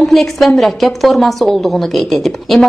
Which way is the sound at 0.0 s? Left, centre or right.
Centre.